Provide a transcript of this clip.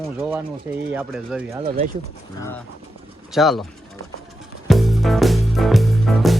હું જોવાનું છે એ આપણે જોઈએ. હાલો જઈશું. ચાલો.